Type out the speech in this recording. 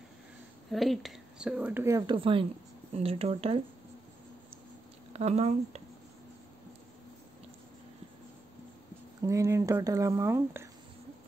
Right? So what we have to find? The total amount. Again in total amount.